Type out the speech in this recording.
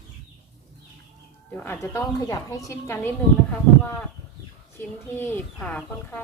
เดี๋ยวอาจจะต้องขยับให้ชิดกันนิดนึงนะคะ เพราะว่า ชิ้นที่ผ่าค่อนข้าง